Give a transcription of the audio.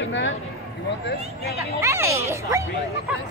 Matt, you want this? Hey!